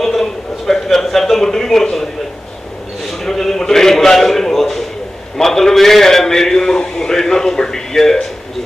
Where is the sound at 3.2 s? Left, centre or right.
Centre.